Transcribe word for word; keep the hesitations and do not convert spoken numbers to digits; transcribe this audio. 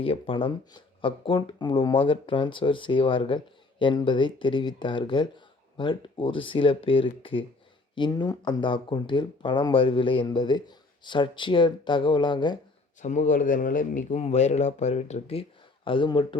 பணம் அக்கௌண்ட் மூலமாக ட்ரான்ஸ்ஃபர் செய்வார்கள் என்பதை தெரிவித்தார்கள். பட் ஒரு சில பேருக்கு இன்னும் அந்த அக்கௌண்ட்டில் பணம் வரவில்லை என்பது சர்ச்சைய தகவலாக சமூக வலைதளங்களில் மிகவும் வைரலாக பரவிட்டுருக்கு. அது மட்டும்.